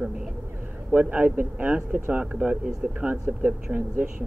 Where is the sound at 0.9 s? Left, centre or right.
Right.